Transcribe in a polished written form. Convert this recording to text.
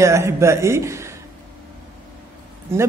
يا أحبائي.